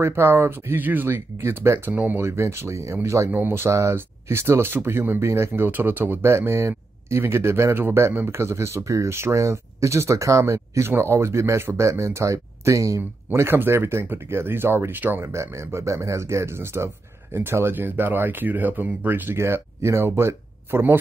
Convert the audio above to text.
Power-ups, he usually gets back to normal eventually, and when he's like normal size, he's still a superhuman being that can go toe-to-toe with Batman, even get the advantage over Batman because of his superior strength. It's just a common, he's going to always be a match for Batman type theme when it comes to everything put together. He's already stronger than Batman, but Batman has gadgets and stuff, intelligence, battle IQ to help him bridge the gap, you know, but for the most